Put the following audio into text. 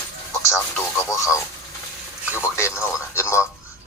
บักสามตัวก็บ่เข้า คือบักเด่นเฮานะ เห็นบ่